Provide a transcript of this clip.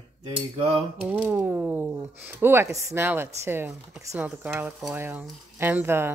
There you go. Ooh. Ooh, I can smell it too. I can smell the garlic oil and the